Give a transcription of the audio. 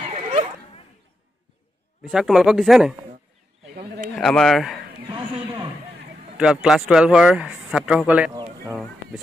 বিচাৰক তোমালোকক দিছে নাই? আমাৰ ক্লাছ 12ৰ ছাত্ৰসকলে। অঁ।